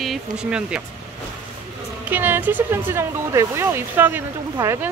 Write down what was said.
보시면 돼요. 키는 70cm 정도 되고요. 잎사귀는 조금 밝은